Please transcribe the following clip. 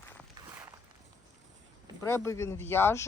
Бреби він в'яже.